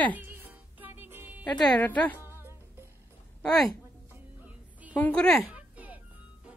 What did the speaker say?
यता हेर त। ओइ फुङ्कुरे।